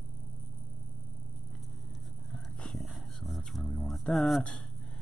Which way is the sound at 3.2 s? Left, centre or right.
Centre.